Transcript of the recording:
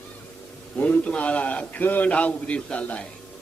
म्हणून तुम्हाला अखंड हा उपदेश चालला आहे.